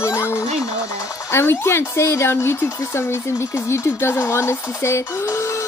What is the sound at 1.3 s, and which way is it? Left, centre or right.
Speech, left.